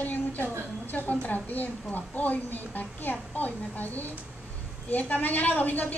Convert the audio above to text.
Tenido mucho, mucho contratiempo, apóyme para aquí, apóyme para allí. Y esta mañana Domingo.